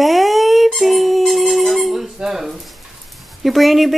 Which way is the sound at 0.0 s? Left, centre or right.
Centre.